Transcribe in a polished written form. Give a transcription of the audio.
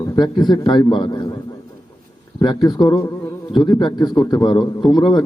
প্র্যাকটিসের টাইম বাড়াতে হবে। প্র্যাকটিস করো, যদি প্র্যাকটিস করতে পারো তোমরাও।